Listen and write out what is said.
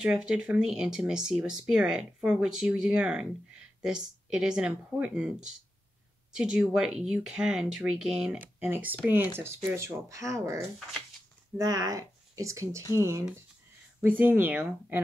Drifted from the intimacy with spirit for which you yearn. It is important to do what you can to regain an experience of spiritual power that is contained within you and